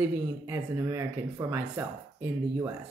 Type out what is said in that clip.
Living as an American for myself in the U.S.